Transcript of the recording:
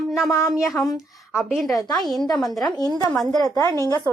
நமாம்யஹம் அப்படின்றது தான் இந்த மந்திரம். இந்த மந்திரத்தை நீங்கள்